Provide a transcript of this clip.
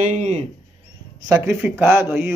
Sacrificado aí.